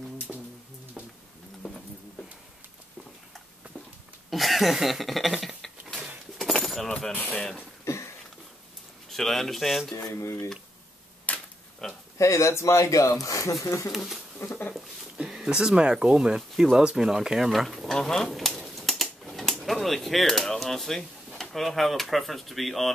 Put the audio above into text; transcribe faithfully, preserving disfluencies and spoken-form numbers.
I don't know if I understand. Should I understand? Scary movie. Oh. Hey, that's my gum. This is Matt Goldman. He loves being on camera. Uh-huh. I don't really care, honestly. I don't have a preference to be on.